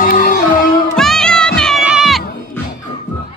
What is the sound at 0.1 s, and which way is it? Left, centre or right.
Music, left.